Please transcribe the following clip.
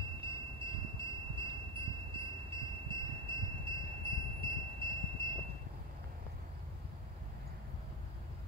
(no speech)